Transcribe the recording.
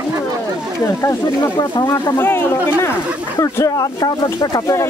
Kan sum na pua thonga ka ma. Ke an ka lo ke ka pe.